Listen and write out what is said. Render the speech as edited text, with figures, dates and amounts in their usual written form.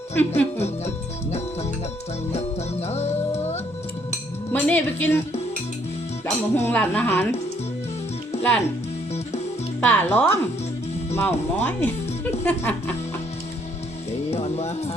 งัดงัดงัดงัดงัด มื้อนี้ไปกิน ตำบักหุ่งร้านอาหาร ร้าน ป่าล้อง เมาม้อย ย้อนว่า